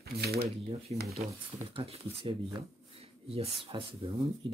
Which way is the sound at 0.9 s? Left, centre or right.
Right.